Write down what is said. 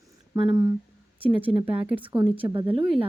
మనం చిన్న చిన్న ప్యాకెట్స్ కొనిచ్చే బదులు ఇలా.